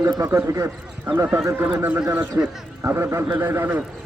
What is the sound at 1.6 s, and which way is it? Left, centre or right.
A man's voice, right.